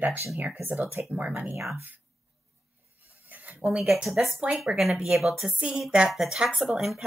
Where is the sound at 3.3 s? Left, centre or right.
Right.